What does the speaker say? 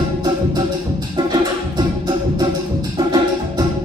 (no speech)